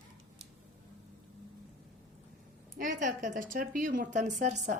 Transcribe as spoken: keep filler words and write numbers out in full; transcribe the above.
Evet arkadaşlar, bir yumurtanın sarısı.